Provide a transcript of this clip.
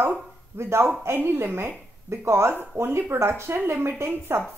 Without any limit, because only production limiting